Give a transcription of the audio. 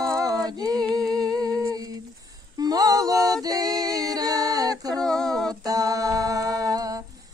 Дід, молодий рекрута.